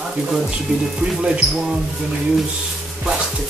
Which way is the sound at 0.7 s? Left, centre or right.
Centre.